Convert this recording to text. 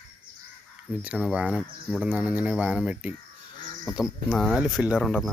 ഇതാണ് വാനം. ഇവിടെ നിന്നാണ് ഇങ്ങനെ വാനം വെട്ടി. മൊത്തം 4 ഫില്ലറുണ്ടെന്നാണ്.